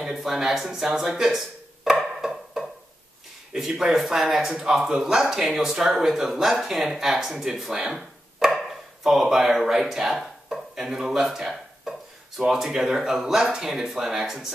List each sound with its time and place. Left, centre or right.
0.0 s speech: centre
2.0 s wood block: centre
3.5 s speech: centre